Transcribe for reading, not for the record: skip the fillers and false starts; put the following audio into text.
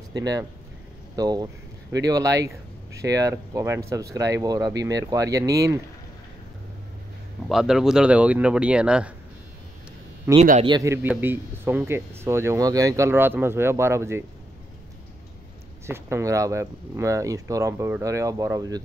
दिन है। तो वीडियो को like, share, comment, subscribe. और अभी मेरे को आ रही है नींद, बादल बुदल देखो कितने बढ़िया है ना, नींद आ रही है फिर भी अभी सो के सो जाऊंगा, क्योंकि कल रात मैं सोया 12 बजे, सिस्टम खराब है। मैं इंस्टाग्राम पर बैठा रहा 12 बजे।